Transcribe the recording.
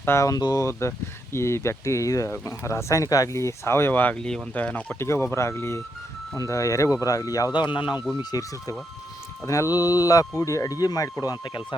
ಒಂದು ಈ ಇದು ರಾಸಾಯನಿಕ ಆಗಲಿ, ಸಾವಯವ ಆಗಲಿ, ಒಂದು ನಾವು ಕೊಟ್ಟಿಗೆ ಗೊಬ್ಬರ ಆಗಲಿ, ಒಂದು ಎರೆ ಗೊಬ್ಬರ ಆಗಲಿ, ಯಾವುದೋ ನಾವು ಭೂಮಿಗೆ ಸೇರಿಸಿರ್ತೇವೆ, ಅದನ್ನೆಲ್ಲ ಕೂಡಿ ಅಡುಗೆ ಮಾಡಿಕೊಡುವಂಥ ಕೆಲಸ.